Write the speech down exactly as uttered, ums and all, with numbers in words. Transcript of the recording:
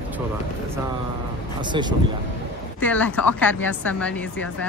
Csoda, ez a, a szélső világ. Tényleg akármilyen szemmel nézi az.